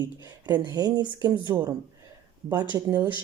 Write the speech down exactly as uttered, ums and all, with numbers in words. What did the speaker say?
Рентгенівським зором, бачать не лише.